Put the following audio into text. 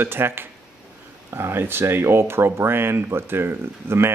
Tech. It's a All-Pro brand, but the